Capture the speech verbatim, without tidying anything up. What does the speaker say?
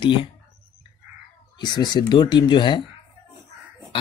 है। इसमें से दो टीम जो है।